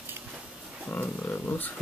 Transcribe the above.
It looks.